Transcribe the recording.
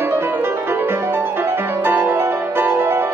(no speech)